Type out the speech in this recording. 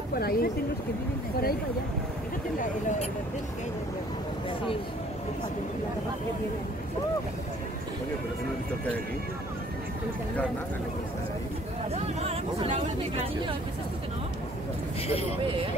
Por ahí. Los que viven por ahí para allá. Fíjate el hotel que hay. Sí, la terraza que tiene. Oye, pero si no he visto que hay aquí. Carna, La última, ¿piensas tú que no?